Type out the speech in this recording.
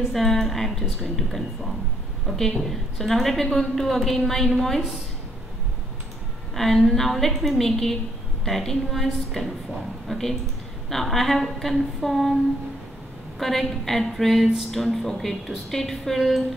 Is that I'm just going to confirm. Okay, so now let me go to again my invoice, and now let me make it that invoice confirm. Okay, now I have confirm correct address. Don't forget to state field.